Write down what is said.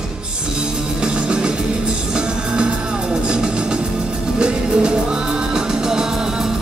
Sweet smiles, they go on.